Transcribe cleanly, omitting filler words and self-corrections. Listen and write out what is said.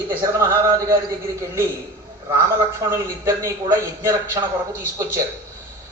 దశరథ మహారాజు గారి దగ్గరికి వెళ్ళి రామలక్ష్మణులు ఇద్దరినీ కూడా యజ్ఞరక్షణ కొరకు తీసుకొచ్చారు.